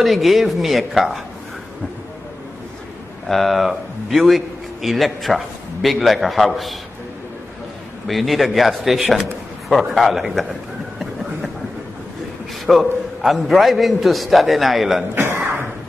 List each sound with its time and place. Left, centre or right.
0.0 s a man's voice: centre
3.3 s a man's voice: centre
8.1 s a man's voice: centre
12.6 s a man's voice: centre
15.1 s throat clearing: right